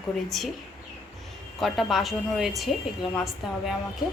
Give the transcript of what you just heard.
করেছি। কটা বাসন রয়েছে, এগুলো মাজতে হবে আমাকে।